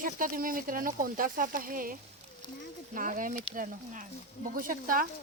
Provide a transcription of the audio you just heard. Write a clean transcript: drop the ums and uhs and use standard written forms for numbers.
शकता तुम्ही मित्रांनो, कोणता साप आहे? नाग आहे मित्रांनो, बघू शकता.